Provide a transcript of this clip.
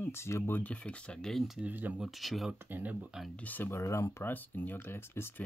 It's your boy Jefex again. In this video, I'm going to show you how to enable and disable RAM Plus in your Galaxy S20.